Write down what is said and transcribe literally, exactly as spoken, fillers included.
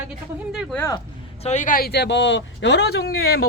조금 힘들고요. 저희가 이제 뭐 여러 종류의 뭐.